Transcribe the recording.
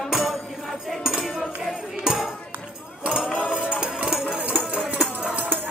Amor, más sentido que tú y yo.